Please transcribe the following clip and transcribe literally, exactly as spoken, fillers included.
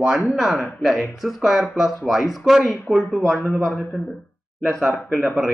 One ആണ് അല്ലെ? X square plus y square equal to one എന്ന് പറഞ്ഞിട്ടുണ്ട് അല്ലെ സർക്കിളിന്. അപ്പൊ.